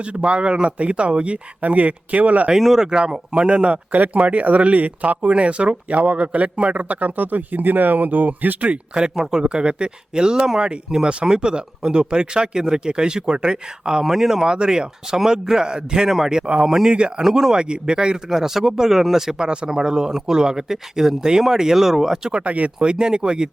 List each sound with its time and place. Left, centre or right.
0.0 s speech: right
2.6 s speech: centre
2.8 s speech: centre
3.9 s speech: right
9.0 s speech: centre
16.9 s speech: right
17.2 s speech: centre
18.3 s speech: centre
22.3 s speech: right